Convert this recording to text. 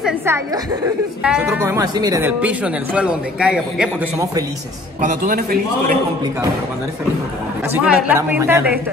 Ensayo. Nosotros comemos así, miren, en el piso, en el suelo, donde caiga. ¿Por qué? Porque somos felices. Cuando tú no eres feliz, tú eres complicado. Pero cuando eres feliz, no te complicado. Así que lo esperamos mañana. De esto.